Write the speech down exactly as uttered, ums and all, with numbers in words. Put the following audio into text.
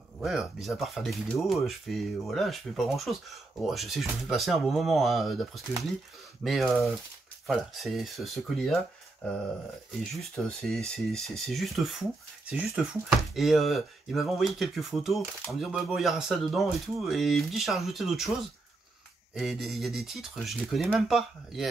Ouais, mis à part faire des vidéos, je fais, voilà, je fais pas grand chose. Bon, je sais que je me fais passer un bon moment, hein, d'après ce que je lis, mais euh, voilà, c'est ce, ce colis-là euh, est juste, c'est c'est juste fou, c'est juste fou. Et euh, il m'avait envoyé quelques photos en me disant bah bon, il y aura ça dedans et tout, et il me dit j'ai rajouté d'autres choses. Et il y a des titres, je les connais même pas.